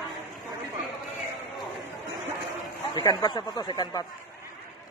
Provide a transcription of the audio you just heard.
Second batch na po to, second batch.